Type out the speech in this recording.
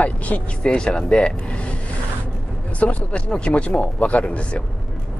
非喫煙者なんで、その人たちの気持ちも分かるんですよ。